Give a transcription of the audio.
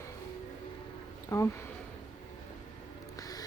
O.